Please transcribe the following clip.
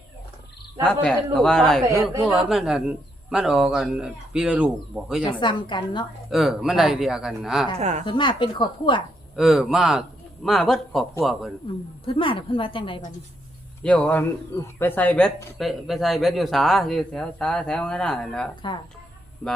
ฝาแฝดก็ว่าได้คือว่ามันอันมันออกกันปีละลูกบ่คือจังได ก็ซ้ำกันเนาะ เออ มันได้เดียกันนะ ค่ะเพิ่นมาเป็นครอบครัว เออ มาเบิดครอบครัวเพิ่น อืมเพิ่นมาแล้วเพิ่นว่าจังไดบัดนี้ เดี๋ยวอันไปใส่เบ็ดไปใส่เบ็ดอยู่สาอยู่แถวสาแถวนั้นน่ะนะ ค่ะ บ